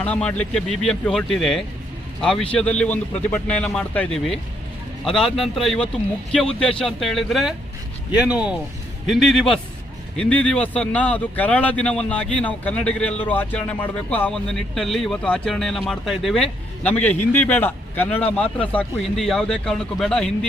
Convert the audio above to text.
ಹಣ ಮಾಡಲಿಕ್ಕೆ BBMP ಹೊರಟಿದೆ. ಆ ವಿಷಯದಲ್ಲಿ ಒಂದು ಪ್ರತಿಭಟನೆಯನ್ನು ಮಾಡ್ತಾ ಇದ್ದೀವಿ. ಅದಾದ ನಂತರ ಇವತ್ತು ಮುಖ್ಯ ಉದ್ದೇಶ ಅಂತ ಹೇಳಿದರೆ ಏನು, ಹಿಂದಿ ದಿವಸ್. ಹಿಂದಿ ದಿವಸನ್ನು ಅದು ಕರಾಳ ದಿನವನ್ನಾಗಿ ನಾವು ಕನ್ನಡಿಗರೆಲ್ಲರೂ ಆಚರಣೆ ಮಾಡಬೇಕು. ಆ ಒಂದು ನಿಟ್ಟಿನಲ್ಲಿ ಇವತ್ತು ಆಚರಣೆಯನ್ನು ಮಾಡ್ತಾ ಇದ್ದೇವೆ. ನಮಗೆ ಹಿಂದಿ ಬೇಡ, ಕನ್ನಡ ಮಾತ್ರ ಸಾಕು. ಹಿಂದಿ ಯಾವುದೇ ಕಾರಣಕ್ಕೂ ಬೇಡ. ಹಿಂದಿ.